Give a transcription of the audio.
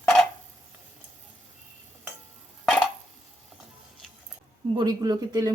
বড়িগুলোকে তেলের